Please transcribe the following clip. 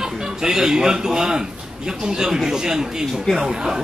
저희가 1년 동안 이 협동조합을 유지하는 게임입니다. 적게 나올까?